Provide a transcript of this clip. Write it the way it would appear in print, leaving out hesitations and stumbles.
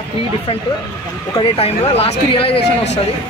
Three different ఒకటే టైంలో last realisation వస్తుంది.